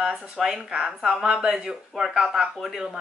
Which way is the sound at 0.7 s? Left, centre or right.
Centre.